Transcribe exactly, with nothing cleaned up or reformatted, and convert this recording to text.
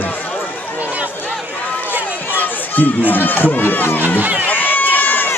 Excuse me, the twelve-yard line.